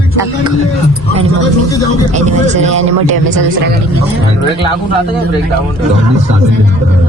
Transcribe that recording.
आणि mummy, anniversary आणि मोठ्या मम्मीचा दुसरा गाडी. ब्रेक लागून राहतं काय? ब्रेक लागून.